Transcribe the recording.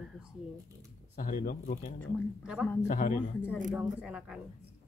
Pusing. Sehari dong rukyahnya. Apa? Sehari doang. Sehari doang, terus enakan.